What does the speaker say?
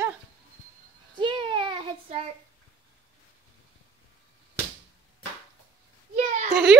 Yeah, head start. Yeah. Did you?